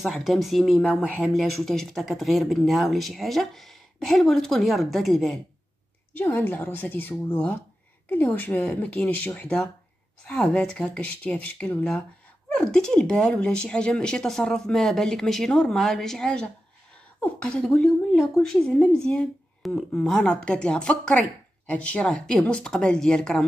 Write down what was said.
صاحبتها مسيميمه وما حاملاش وتا شفتها كتغير منها ولا شي حاجة، بحال والو تكون هي ردات البال. جاو عند العروسة تيسولوها، قال لها واش ما كاينش شي وحده صحاباتك هكا شتيها في شكل ولا رديتي البال ولا شي حاجة، شي تصرف ما بان لك ماشي normal ولا شي حاجة. وبقات تقول لهم لا كلشي زعما مزيان. أمها ناضت قالت لها فكري هادشي راه فيه مستقبل ديالك، راه.